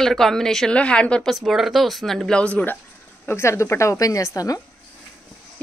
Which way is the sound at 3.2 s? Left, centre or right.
Left.